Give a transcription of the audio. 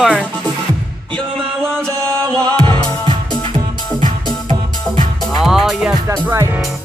You're my wonderwall. Oh yes, that's right.